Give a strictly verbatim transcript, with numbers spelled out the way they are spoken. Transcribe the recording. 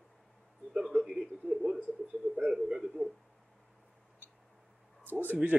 Não estava no meu direito, eu estou errando essa profissão. Meu pai era advogado, eu estou Esse vídeo.